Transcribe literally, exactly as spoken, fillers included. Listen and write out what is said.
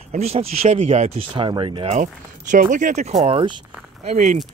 I'm just not the Chevy guy at this time right now. So looking at the cars, I mean,